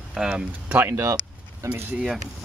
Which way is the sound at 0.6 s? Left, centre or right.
Right.